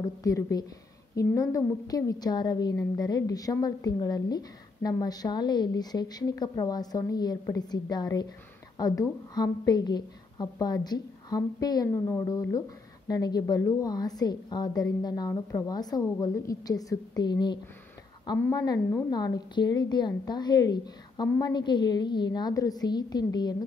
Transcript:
ಮಾಡುತ್ತಿರುವೆ. ಇನ್ನೊಂದು ಮುಖ್ಯ ವಿಚಾರವೇನೆಂದರೆ ಡಿಸೆಂಬರ್ ತಿಂಗಳಲ್ಲಿ ನಮ್ಮ ಶಾಲೆಯಲ್ಲಿ ಶೈಕ್ಷಣಿಕ ಪ್ರವಾಸವನ್ನು ಏರ್ಪಡಿಸಿದ್ದಾರೆ. ಅದು ಹಂಪೆಗೆ. ಅಪ್ಪಾಜಿ, ಹಂಪೆಯನ್ನು ನೋಡಲು ನನಗೆ ಬಲು ಆಸೆ. ಆದ್ದರಿಂದ ನಾನು ಪ್ರವಾಸ ಹೋಗಲು ಇಚ್ಛಿಸುತ್ತೇನೆ. ಅಮ್ಮನನ್ನು ನಾನು ಕೇಳಿದೆ ಅಂತ ಹೇಳಿ. ಅಮ್ಮನಿಗೆ ಹೇಳಿ ಏನಾದರೂ ಸಿಹಿ ತಿಂಡಿಯನ್ನು.